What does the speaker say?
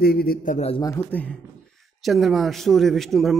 देवी देवता विराजमान होते हैं। चंद्रमा, सूर्य, विष्णु, ब्रह्मा।